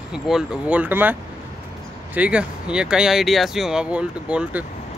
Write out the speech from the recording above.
Volt में, ठीक है। ये कई आईडी ऐसी हुआ वोल्ट बोल्ट।